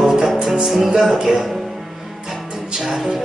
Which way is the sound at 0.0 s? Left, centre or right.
Right.